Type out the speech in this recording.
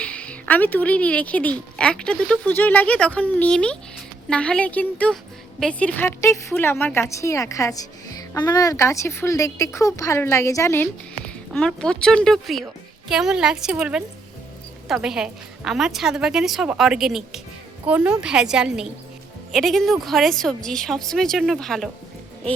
আমি তুলিনি, রেখে দিই। একটা দুটো পুজোয় লাগে তখন নিয়ে নিই, নাহলে কিন্তু বেশিরভাগটাই ফুল আমার গাছেই রাখা আছে। আমার গাছে ফুল দেখতে খুব ভালো লাগে জানেন, আমার প্রচণ্ড প্রিয়। কেমন লাগছে বলবেন? তবে হ্যাঁ, আমার ছাদ বাগানে সব অর্গ্যানিক, কোনো ভেজাল নেই। এটা কিন্তু ঘরের সবজি, সবসময়ের জন্য ভালো। এই।